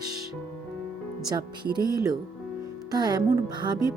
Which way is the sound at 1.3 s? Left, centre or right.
Centre.